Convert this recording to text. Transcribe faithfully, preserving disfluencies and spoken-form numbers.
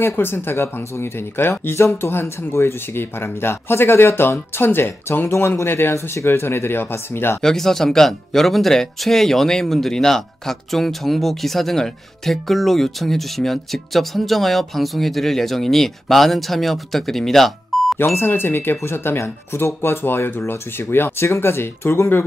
콜센터가 방송이 되니까요. 이 점 또한 참고해 주시기 바랍니다. 화제가 되었던 천재 정동원 군에 대한 소식을 전해드려 봤습니다. 여기서 잠깐 여러분들의 최애 연예인분들이나 각종 정보 기사 등을 댓글로 요청해 주시면 직접 선정하여 방송해드릴 예정이니 많은 참여 부탁드립니다. 영상을 재밌게 보셨다면 구독과 좋아요 눌러주시고요. 지금까지 돌곰별곰.